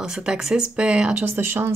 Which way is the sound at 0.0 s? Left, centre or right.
Centre.